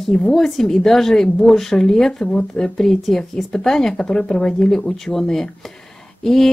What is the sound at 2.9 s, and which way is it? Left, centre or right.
Speech, centre.